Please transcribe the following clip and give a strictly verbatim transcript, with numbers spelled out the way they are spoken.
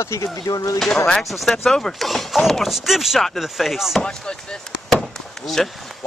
He could be doing really good. Oh, Axel steps over. Oh, a stiff shot to the face. Watch those fists. Sure.